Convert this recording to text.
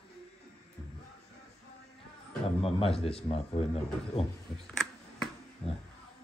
А мазь десь має повинна бути. О, ось. На.